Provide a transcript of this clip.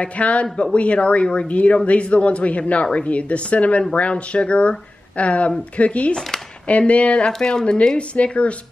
kind, but we had already reviewed them. These are the ones we have not reviewed, the cinnamon brown sugar cookies. And then I found the new Snickers.